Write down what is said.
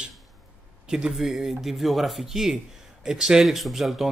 Και τη βιογραφική εξέλιξη των ψαλτών.